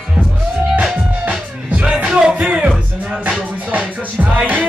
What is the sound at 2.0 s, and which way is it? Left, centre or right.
Music, centre.